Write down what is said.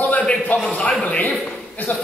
One of their big problems, I believe, is the